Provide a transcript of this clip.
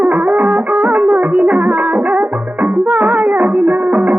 आंबविना ग बाळविना.